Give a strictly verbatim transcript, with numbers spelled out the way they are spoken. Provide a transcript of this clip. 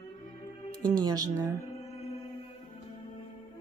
и нежная.